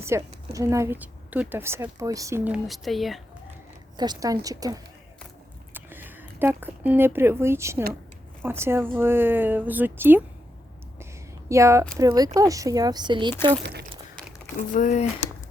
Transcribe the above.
Вже навіть тут все по осінньому стає, каштанчики. Так непривично. Оце в взутті. Я привикла, що я все літо в